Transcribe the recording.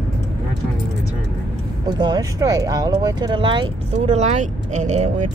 You're not telling me where to turn, right? We're going straight all the way to the light, through the light, and then we're